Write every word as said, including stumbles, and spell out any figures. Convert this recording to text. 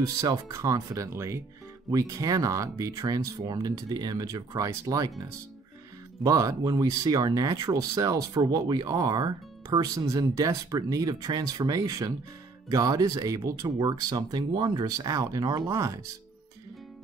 Self-confidently, we cannot be transformed into the image of Christ-likeness. But when we see our natural selves for what we are, persons in desperate need of transformation, God is able to work something wondrous out in our lives.